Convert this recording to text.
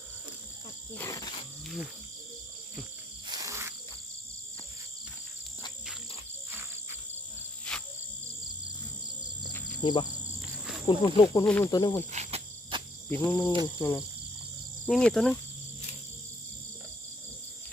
นี่บ่ พุ่นพุ่นลูกพุ่นพุ่นพุ่นตัวนึงพุ่น บินมึงมึงกันนั่นน่ะ นี่นี่ตัวนึง